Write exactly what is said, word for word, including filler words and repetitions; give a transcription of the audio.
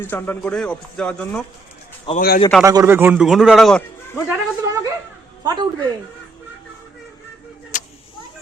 চান টান করে অফিসে যাওয়ার জন্য। আমাকে আজকে টাটা করবে ঘন্টু। ঘন্টু, টাটা কর। টাটা করতে আমাকে ফটো উঠবে।